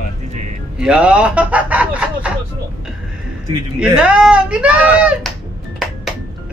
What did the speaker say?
안 되지. Ya. 싫어, 싫어, 싫어, 싫어. 어떻게 주면 돼? Inang, inang.